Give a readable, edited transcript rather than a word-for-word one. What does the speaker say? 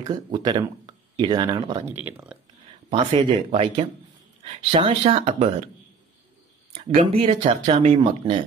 ഉത്തരം എഴുതാനാണ് പറഞ്ഞിരിക്കുന്നത്. പാസേജ് വായിക്കാം. ഷാ അക്ബർ ഗംഭീര ചർച്ചാമേ മഗ്ന.